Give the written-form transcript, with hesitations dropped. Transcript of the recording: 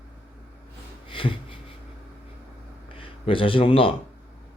왜 자신 없나?